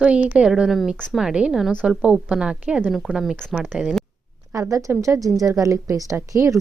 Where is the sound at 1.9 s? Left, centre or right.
Right.